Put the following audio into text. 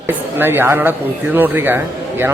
ನಾವ್ ಯಾವ ನಡಕ್ ಕುಂತಿದ್ ನೋಡ್ರಿ ಈಗ.